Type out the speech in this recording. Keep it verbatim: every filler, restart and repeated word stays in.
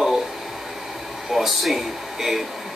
Or seen a.